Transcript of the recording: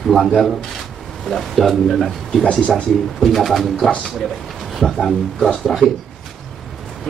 Melanggar dan dikasih sanksi peringatan yang keras, bahkan keras terakhir.